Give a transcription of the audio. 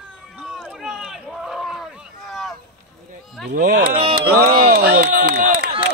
Bravo, bravo!